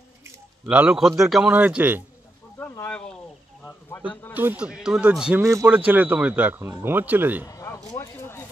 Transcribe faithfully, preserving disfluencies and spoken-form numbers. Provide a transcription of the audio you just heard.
লালু খদ্দের কেমন হয়েছে? তুমি তো তুমি তো ঝিমিয়ে পড়েছিলে, তুমি তো এখন ঘুমোচ্ছিলে যে।